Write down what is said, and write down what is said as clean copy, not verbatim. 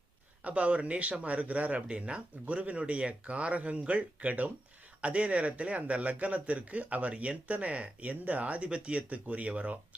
அப்போ அவர் நீஷமாக இருக்கிறார் அப்படின்னா குருவினுடைய காரகங்கள் கெடும். அதே நேரத்தில் அந்த லக்னத்திற்கு அவர் எந்த ஆதிபத்தியத்துக்குரியவரோ.